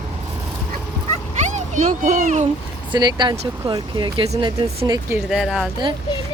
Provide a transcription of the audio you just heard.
Yok oğlum. Sinekten çok korkuyor. Gözüne dün sinek girdi herhalde.